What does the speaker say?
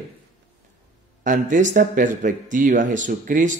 Ante esta perspectiva, Jesucristo